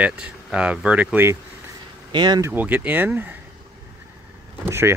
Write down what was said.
It vertically, and we'll get in. I'll show you.